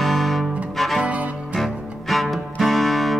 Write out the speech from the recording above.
(no speech)